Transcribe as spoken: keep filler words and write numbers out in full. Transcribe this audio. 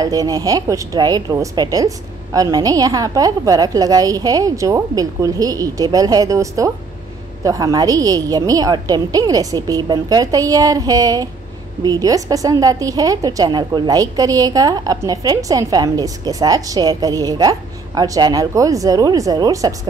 देने हैं कुछ dried rose petals और मैंने यहाँ पर वरक लगाई है जो बिल्कुल ही ईटेबल है दोस्तों। तो हमारी ये यमी और टेम्पटिंग रेसिपी बनकर तैयार है। वीडियोस पसंद आती है तो चैनल को लाइक करिएगा, अपने friends and families के साथ शेयर करिएगा और चैनल को ज़रूर ज़रूर सब्सक्राइब।